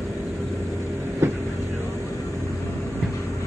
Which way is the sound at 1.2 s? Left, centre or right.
Right.